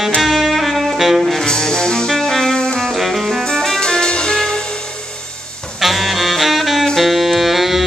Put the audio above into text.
(no speech)